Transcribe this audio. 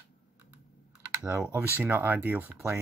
So obviously not ideal for playing.